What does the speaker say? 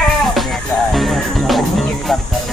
Ini soal.